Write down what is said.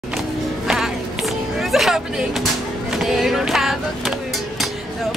I can see what's happening, and they don't have a clue.